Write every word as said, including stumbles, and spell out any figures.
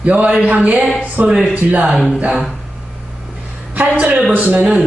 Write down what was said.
여호와를 향해 손을 들라입니다. 팔 절을 보시면은.